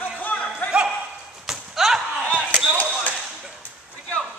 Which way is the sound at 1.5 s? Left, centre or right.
Centre.